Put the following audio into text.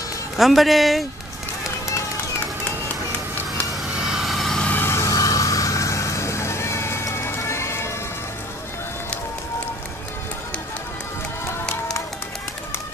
頑張れ。